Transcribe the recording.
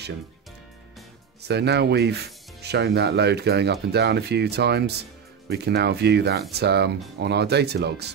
So now we've shown that load going up and down a few times, we can now view that on our data logs.